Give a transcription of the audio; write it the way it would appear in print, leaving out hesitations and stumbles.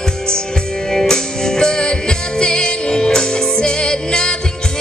But nothing, I said nothing.